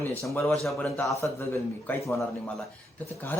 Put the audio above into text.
100 वर्षापर्यंत असाच जगेल मी, काहीच होणार नाही मला. त्याचं कारण.